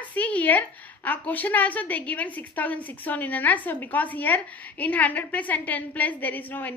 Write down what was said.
See here, question also they given 6006 only, Nana. So because here in 100 place and 10 place there is no any.